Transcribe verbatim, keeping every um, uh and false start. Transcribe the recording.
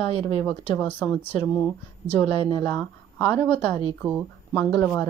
ఇరవై ఒకటవ సంవత్సరము జూలై నెల ఆరవ తారీఖు మంగళవారం.